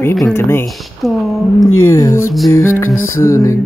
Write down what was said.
Creeping to me. Yes, most concerning.